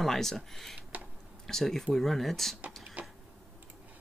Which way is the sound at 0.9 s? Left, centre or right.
Right.